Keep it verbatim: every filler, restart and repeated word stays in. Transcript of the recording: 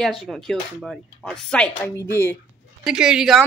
Actually gonna kill somebody on sight like we did. Security guard.